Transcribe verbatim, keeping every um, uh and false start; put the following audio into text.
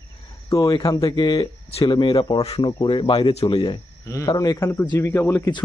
তো এখান থেকে ছেলেমেয়েরা পড়াশুনো করে বাইরে চলে যায়, কারণ এখানে তো জীবিকা বলে কিছু।